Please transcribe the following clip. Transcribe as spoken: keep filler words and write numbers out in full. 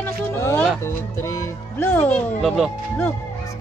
One, two, three. Blue. Blow, blow. Blue.